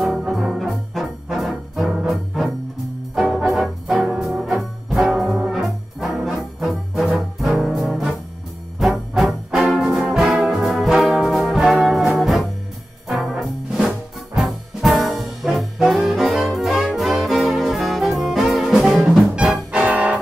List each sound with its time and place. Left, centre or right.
0.3 s brass instrument: centre
2.0 s music: centre
3.4 s brass instrument: centre
7.6 s music: centre
8.7 s brass instrument: centre
12.2 s music: centre
19.7 s brass instrument: centre